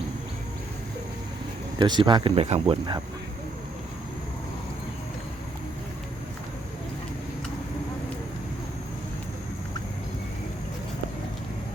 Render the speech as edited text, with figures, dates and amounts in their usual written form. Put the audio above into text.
เดี๋ยวสิพาขึ้นไปข้างบนครับ